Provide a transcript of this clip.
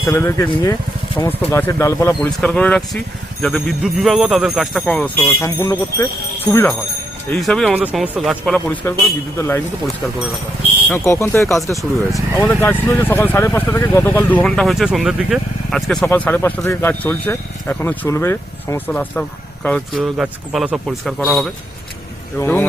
ছেলেদেরকে নিয়ে সমস্ত গাছের ডালপালা পরিষ্কার করে রাখছি, যাতে বিদ্যুৎ বিভাগও তাদের কাজটা সম্পূর্ণ করতে সুবিধা হয়। এই হিসাবেই আমাদের সমস্ত গাছপালা পরিষ্কার করে বিদ্যুতের লাইনকে পরিষ্কার করে রাখা। এবং কখন থেকে কাজটা শুরু হয়েছে? আমাদের কাজ শুরু হয়েছে সকাল 5:30 থেকে। গতকাল 2 ঘন্টা হয়েছে সন্ধ্যের দিকে। আজকে সকাল 5:30 থেকে কাজ চলছে, এখনও চলবে। সমস্ত রাস্তার গাছপালা সব পরিষ্কার করা হবে এবং